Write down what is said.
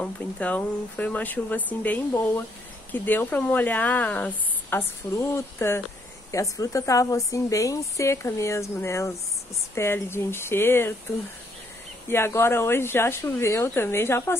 Então foi uma chuva assim bem boa, que deu para molhar as frutas, e as frutas estavam assim bem secas mesmo, né? Os pés de enxerto. E agora hoje já choveu também, já passou.